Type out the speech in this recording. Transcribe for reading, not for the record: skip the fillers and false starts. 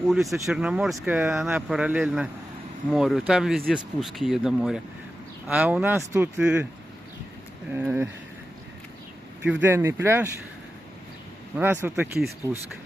Улица Черноморская, она параллельно морю. Там везде спуски є до моря. А у нас тут південний пляж. У нас вот такий спуск.